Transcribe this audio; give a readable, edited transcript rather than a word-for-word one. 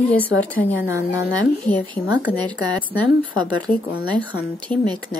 Ես Վարդանյան Աննան եմ և հիմա կներկայացնեմ Faberlic on-line խանութի մեկները։